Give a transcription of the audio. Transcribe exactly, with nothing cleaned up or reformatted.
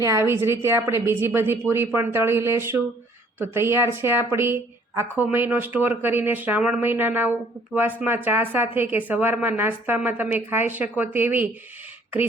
આવી જ રીતે આપણે બીજી બધી પૂરી પણ તળી લેશું. તો તૈયાર છે આપણી આખો મહિનો સ્ટોર કરીને શ્રાવણ મહિનાના ઉપવાસમાં ચા સાથે કે સવારમાં નાસ્તામાં તમે ખાઈ શકો તેવી.